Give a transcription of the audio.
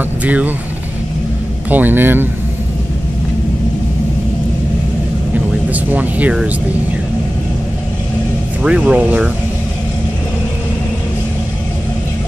View pulling in. I believe this one here is the 3-roller.